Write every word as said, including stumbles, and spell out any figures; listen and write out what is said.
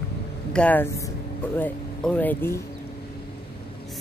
Gas already.